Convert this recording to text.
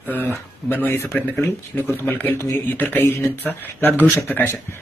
बनवायचा प्रयत्न करेल, जेणेकरून तुम्हाला कळेल तुम्ही इतर काही योजनांचा लाभ घेऊ शकता का अशा.